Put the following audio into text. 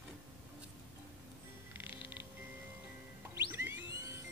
(no speech)